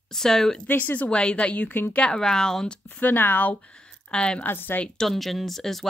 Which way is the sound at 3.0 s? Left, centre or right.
Left.